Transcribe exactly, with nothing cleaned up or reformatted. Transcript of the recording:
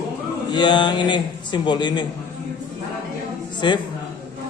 Yang ini, simbol ini. Save.